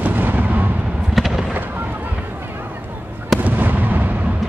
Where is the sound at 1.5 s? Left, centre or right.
Right.